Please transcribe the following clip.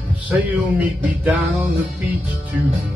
Say you'll meet me down on the beach tonight.